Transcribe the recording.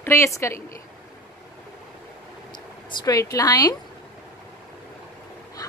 Trace करेंगे। Straight line.